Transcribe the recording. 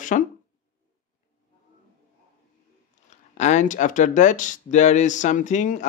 And after that there is something.